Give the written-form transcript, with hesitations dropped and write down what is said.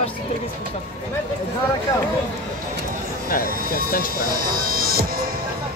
Една ръка. Не, ще стенче правим.